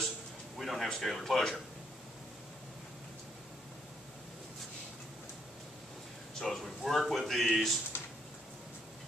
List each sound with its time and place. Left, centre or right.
0.6 s speech: centre
6.4 s speech: centre
7.9 s a sound: left